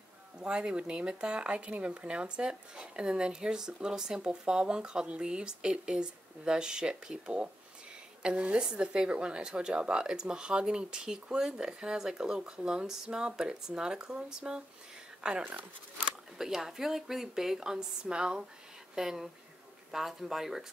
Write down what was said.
Why they would name it that, I can't even pronounce it. And then here's a little sample fall one called Leaves. It is the shit, people. And then this is the favorite one I told y'all about. It's mahogany teakwood. That kind of has like a little cologne smell, but it's not a cologne smell. I don't know. But yeah, if you're like really big on smell, then Bath and Body Works.